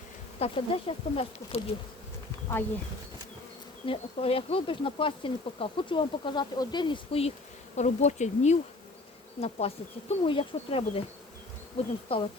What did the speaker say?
Так, а де ще стамеску подів? А є. Не, як робиш на пасіці, не показав. Хочу вам показати один із своїх робочих днів на пасіці. Тому, якщо треба буде, будемо ставити.